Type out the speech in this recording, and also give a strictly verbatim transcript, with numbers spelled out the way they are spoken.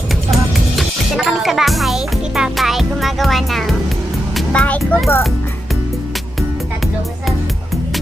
Dito na kami sa bahay. Si Papa ay gumagawa ng bahay kubo. Tatlo.